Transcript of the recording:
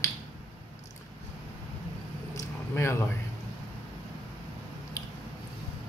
ไม่อร่อย